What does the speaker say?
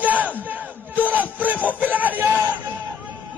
ترفرف في العلياء.